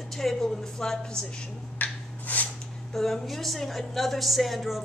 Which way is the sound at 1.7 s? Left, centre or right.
Left.